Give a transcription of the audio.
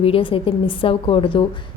Videos అయితే miss అవ్వకూడదు.